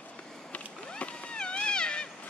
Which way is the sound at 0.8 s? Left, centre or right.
Left.